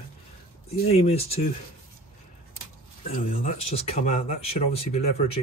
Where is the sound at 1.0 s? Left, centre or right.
Centre.